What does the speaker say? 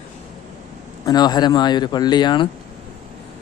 മനോഹരമായൊരു പള്ളിയാണ്.